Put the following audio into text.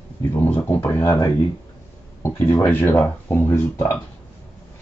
E vamos acompanhar aí o que ele vai gerar como resultado.